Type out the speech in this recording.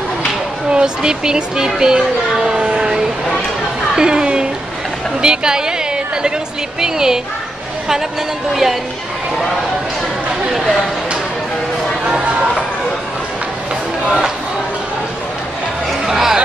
Oh, sleeping, sleeping. Ay. Hindi kaya eh. Talagang sleeping eh. Hanap na ng duyan. Ano ba?